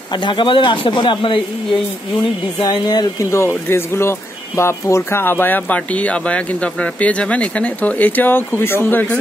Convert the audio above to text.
আর ঢাকা বাজারে আসলে পরে আপনারা এই ইউনিক ডিজাইনের কিন্তু ড্রেসগুলো বা বোরখা, abaya, party abaya কিন্তু আপনারা পেয়ে যাবেন এখানে। তো এটাও খুবই সুন্দর একটা।